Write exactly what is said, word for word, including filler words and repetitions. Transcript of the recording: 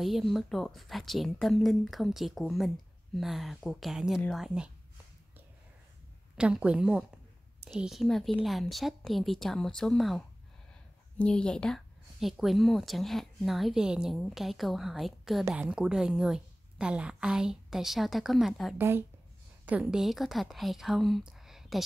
Mức độ phát triển tâm linh không chỉ của mình mà của cả nhân loại này. Trong quyển một thì khi mà Vi làm sách thì Vi chọn một số màu như vậy đó. Thì quyển một chẳng hạn nói về những cái câu hỏi cơ bản của đời người. Ta là ai? Tại sao ta có mặt ở đây? Thượng đế có thật hay không? Tại